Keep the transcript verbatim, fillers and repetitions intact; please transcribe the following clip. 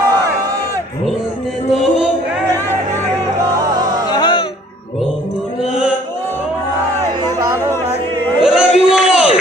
বলতে তো কতটা। I love you all.